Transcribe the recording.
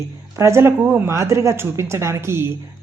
ప్రజలకు మాదిరిగా చూపించడానికి.